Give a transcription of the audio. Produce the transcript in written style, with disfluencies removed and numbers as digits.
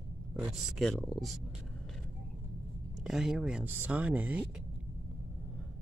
Or Skittles. Down here we have Sonic.